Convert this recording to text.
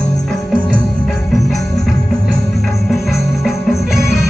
(no speech)